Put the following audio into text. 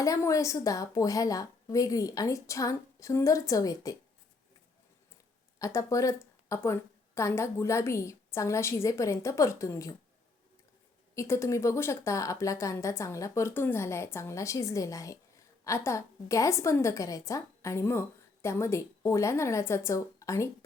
आल्यामुळे सुद्धा पोह्याला वेगळी आणि छान सुंदर चव येते. आता परत आपण कांदा गुलाबी चांगला शिजेपर्यंत परतून घेऊ. इथं तुम्ही बघू शकता आपला कांदा चांगला परतून झाला आहे, चांगला शिजलेला आहे. आता गॅस बंद करायचा आणि मग त्यामध्ये ओल्या नारळाचा चव आणि